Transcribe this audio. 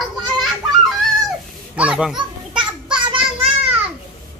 Mana, Bang? Kita barengan.